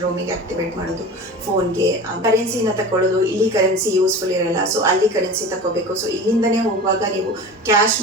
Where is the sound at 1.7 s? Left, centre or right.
Centre.